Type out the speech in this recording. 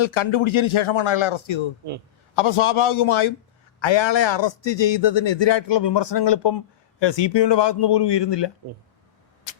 കണ്ടുപിടിച്ചതിന് ശേഷമാണ് അയാളെ അറസ്റ്റ് ചെയ്തത്. അപ്പോൾ സ്വാഭാവികമായും അയാളെ അറസ്റ്റ് ചെയ്തതിനെതിരായിട്ടുള്ള വിമർശനങ്ങൾ ഇപ്പം CPMന്റെ ഭാഗത്തുനിന്ന് പോലും ഉയരുന്നില്ല.